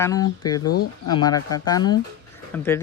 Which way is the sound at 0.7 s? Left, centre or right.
Left.